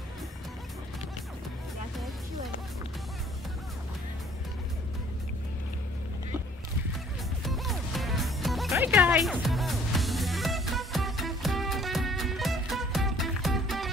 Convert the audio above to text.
Ja to ja wziąłem. Bye, guys.